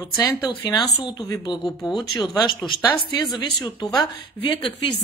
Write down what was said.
От финансовото ви благополучие, от вашето щастие, зависи от това вие какви